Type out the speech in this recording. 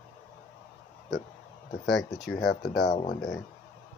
The fact that you have to die one day.